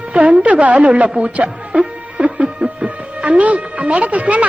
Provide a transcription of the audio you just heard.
രണ്ടു കാലുള്ള പൂച്ച. അമ്മേ, അമ്മയുടെ കൃഷ്ണൻ.